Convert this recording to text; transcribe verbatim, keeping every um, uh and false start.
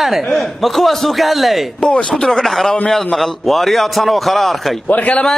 Ma kuwaasuu ka hadlayay? Bowa isku diroo ka dhex qaraaba miyaad maqal? Waaryaa tanoo kale arkay. War.